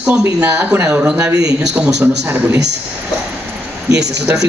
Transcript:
Combinada con adornos navideños como son los árboles. Y esta es otra figura.